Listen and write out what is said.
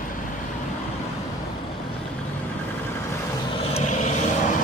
(no speech)